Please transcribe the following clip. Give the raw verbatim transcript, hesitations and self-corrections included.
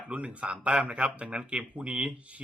ลุ้นถึงสามแต้มนะครับดังนั้นเกมคู่นี้